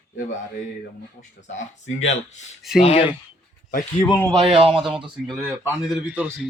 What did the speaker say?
এবারে এমন কষ্ট আছে। সিঙ্গেল। সিঙ্গেল। ভাই কি বলবো ভাই, আমাদের মতো সিঙ্গেল প্রাণীদের ভিতর।